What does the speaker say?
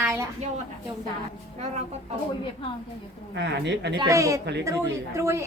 ยอดอะ แล้วเราก็โต อันนี้เป็นบุคลิกที่ดี ត្រួយ។